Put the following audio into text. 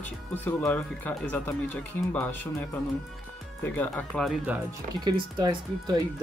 O celular vai ficar exatamente aqui embaixo, né, para não pegar a claridade. O que que ele está escrito aí?